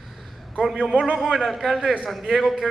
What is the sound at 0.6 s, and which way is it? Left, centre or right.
A man's voice, centre.